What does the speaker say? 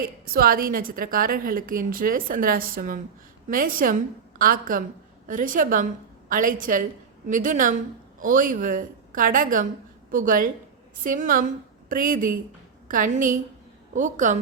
சுவாதி நட்சத்திரக்காரர்களுக்கு இன்று சந்திராஷ்டமம். மேஷம் ஆக்கம், ரிஷபம் அலைச்சல், மிதுனம் ஓய்வு, கடகம் புகழ், சிம்மம் பிரீதி, கன்னி ஊக்கம்.